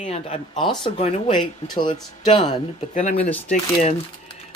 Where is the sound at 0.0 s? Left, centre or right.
Left.